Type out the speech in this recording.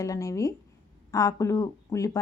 అనేవి ఆకులు, ఉల్లిపాయ.